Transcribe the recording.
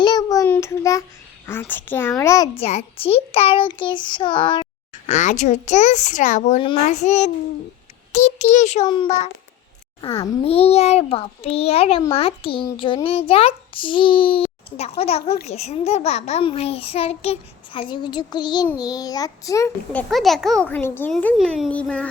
Hello বন্ধুরা, আজকে আমরা যাচ্ছি তারকেশ্বর। আজ হচ্ছে শ্রাবণ মাসের তৃতীয় সোমবার। আমি আর বাপি আর মা তিনজনে যাচ্ছি। দেখো দেখো কি সুন্দর বাবা মহেশ্বরকে সাজুগুজু করিয়ে নিয়ে যাচ্ছে। দেখো দেখো ওখানে কিন্তু নন্দী।